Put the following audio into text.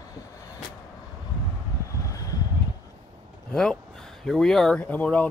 Well, here we are, Emerald Isle